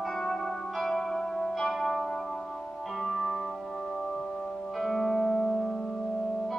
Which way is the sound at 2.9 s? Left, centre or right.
Centre.